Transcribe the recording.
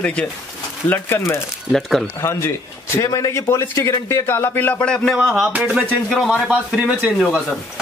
देखिए लटकन में, लटकन, हाँ जी, 6 महीने की पॉलिश की गारंटी है। काला पीला पड़े अपने वहाँ हाफ रेट में चेंज करो, हमारे पास फ्री में चेंज होगा सर।